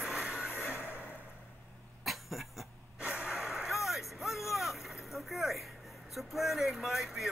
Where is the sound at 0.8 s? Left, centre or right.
Left.